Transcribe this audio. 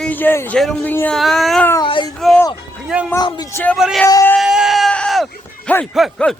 이제 재롱둥이야. 아이고 그냥 막 미쳐버려. 헤이 헤이 헤이.